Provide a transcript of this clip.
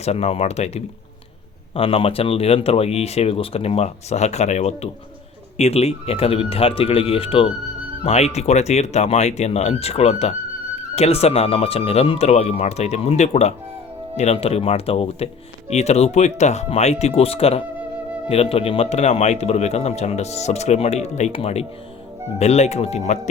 ನಾವು ಮಾಡ್ತಾಯಿದ್ದೀವಿ. ನಮ್ಮ ಚಾನಲ್ ನಿರಂತರವಾಗಿ ಈ ಸೇವೆಗೋಸ್ಕರ ನಿಮ್ಮ ಸಹಕಾರ ಯಾವತ್ತೂ ಇರಲಿ. ಯಾಕಂದರೆ ವಿದ್ಯಾರ್ಥಿಗಳಿಗೆ ಎಷ್ಟೋ ಮಾಹಿತಿ ಕೊರತೆ ಇರ್ತಾ, ಆ ಮಾಹಿತಿಯನ್ನು ಹಂಚಿಕೊಳ್ಳುವಂಥ ಕೆಲಸನ ನಮ್ಮ ಚಾನಲ್ ನಿರಂತರವಾಗಿ ಮಾಡ್ತಾಯಿದೆ. ಮುಂದೆ ಕೂಡ ನಿರಂತರವಾಗಿ ಮಾಡ್ತಾ ಹೋಗುತ್ತೆ. ಈ ಥರದ ಉಪಯುಕ್ತ ಮಾಹಿತಿಗೋಸ್ಕರ ನಿರಂತರ ನಿಮ್ಮ ಹತ್ರನೇ ಆ ಮಾಹಿತಿ ಬರಬೇಕಂದ್ರೆ ನಮ್ಮ ಚಾನಲ್ ಸಬ್ಸ್ಕ್ರೈಬ್ ಮಾಡಿ, ಲೈಕ್ ಮಾಡಿ, ಬೆಲ್ ಐಕನ್ ಒತ್ತಿ. ಮತ್ತೆ.